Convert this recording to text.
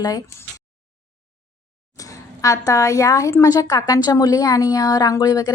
आहे. आता या आहेत माझ्या काकांच्या मुली आणि रांगोळी वगैरे.